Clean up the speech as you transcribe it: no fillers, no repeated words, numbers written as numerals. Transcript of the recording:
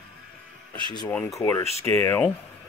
She's 1/4 scale.